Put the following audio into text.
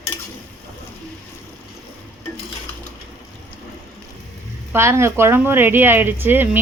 பாருங்கள், குழம்பும் ரெடி ஆயிடுச்சு.